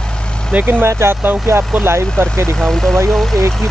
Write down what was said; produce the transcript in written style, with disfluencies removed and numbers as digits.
लेकिन मैं चाहता हूँ कि आपको लाइव करके दिखाऊँ। तो भाइयों एक ही